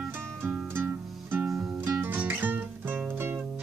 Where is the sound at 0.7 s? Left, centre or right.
Right.